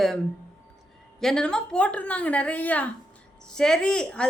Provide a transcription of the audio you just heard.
என்னென்னமோ போட்டிருந்தாங்க நிறையா. சரி, அது.